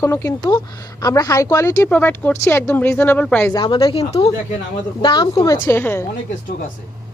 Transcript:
এখনো কিন্তু আমরা high quality provide করছি একদম রিজনেবল প্রাইসে। আমাদের কিন্তু দেখেন আমাদের দাম কমেছে, হ্যাঁ। অনেক স্টক আছে।